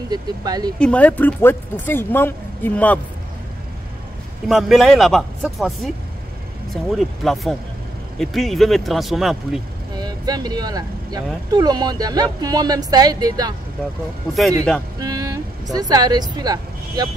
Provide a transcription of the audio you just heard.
De te parler. Il m'avait pris pour faire imam, il m'a mélangé là-bas. Cette fois-ci, c'est en haut du plafond. Et puis, il veut me transformer en poulet. 20 millions là, il y a pour tout le monde, même pour moi-même, ça est dedans. D'accord. Pour toi, il est dedans. Si ça a reçu là, il y a.